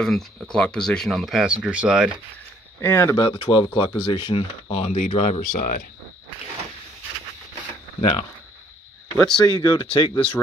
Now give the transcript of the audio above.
11 o'clock position on the passenger side, and about the 12 o'clock position on the driver's side. Now, let's say you go to take this